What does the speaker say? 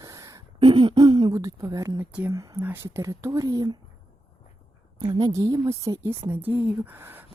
Будуть повернуті наші території. Надіємося і з надією.